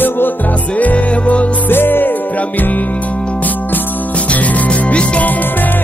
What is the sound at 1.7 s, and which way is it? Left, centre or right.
Music, left.